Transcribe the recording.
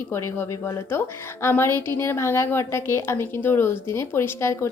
করে হবে বলো তো? আমার এই টিনের ভাঙা ঘরটাকে আমি কিন্তু রোজ দিনে পরিষ্কার।